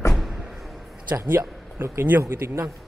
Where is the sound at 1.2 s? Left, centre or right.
Right.